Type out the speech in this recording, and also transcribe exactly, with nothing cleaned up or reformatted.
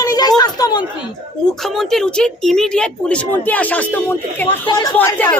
স্বাস্থ্যমন্ত্রী। মুখ্যমন্ত্রীর উচিত ইমিডিয়েট পুলিশ মন্ত্রী আর স্বাস্থ্যমন্ত্রীকে পদ থেকে।